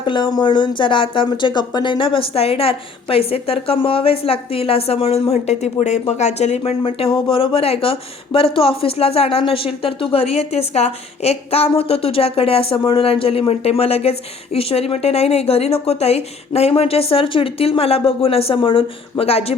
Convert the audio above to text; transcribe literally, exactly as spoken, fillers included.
लागलं म्हणून जरा आता म्हणजे गप्प नाही ना बसता येणार, पैसे तर कमवावेच लागतील असं म्हणून म्हणते ती पुढे. मग अंजली पण म्हणते हो बरोबर आहे गं, बरं तू ऑफिसला जाणार नसेल तर तू घरी येतेस का, एक काम होतं तुझ्याकडे असं म्हणून अंजली म्हणते. मग लगेच ईश्वरी म्हणते नाही नाही घरी नको ताई, नाही म्हणजे सर चिडतील मला बघून असं म्हणून. मग आजी.